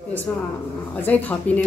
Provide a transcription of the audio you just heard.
त्यसमा अझै थपिने।